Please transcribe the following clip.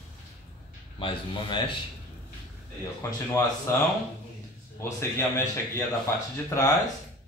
Mais uma mecha. E a continuação, vou seguir a mecha guia da parte de trás.